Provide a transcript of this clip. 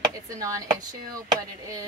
It's a non-issue, but it